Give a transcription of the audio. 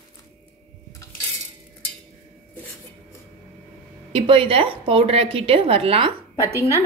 இப்போ இதை பவுடராக்கிட்டு வரலாம். பார்த்தீங்கன்னா